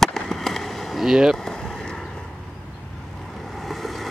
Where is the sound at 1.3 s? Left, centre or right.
Centre.